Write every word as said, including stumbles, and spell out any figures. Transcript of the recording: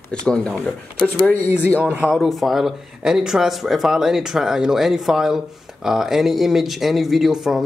It's going down there. So it's very easy on how to file any transfer file, any tra you know any file, uh, any image, any video from.